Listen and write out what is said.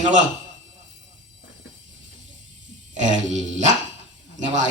നിങ്ങളോ? എല്ലാം. ഞാൻ.